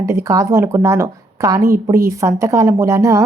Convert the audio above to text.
కాదు అనుకున్నాను. కానీ ఇప్పుడు ఈ సంతకాల మూలాన.